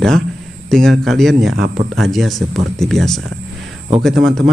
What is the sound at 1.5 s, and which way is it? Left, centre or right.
Speech, right.